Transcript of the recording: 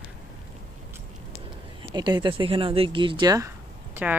এটা হইতাছে এখানে ওদের গির্জা, চার্চ।